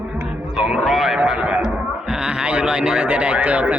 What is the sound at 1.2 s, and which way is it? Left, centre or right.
Speech, centre.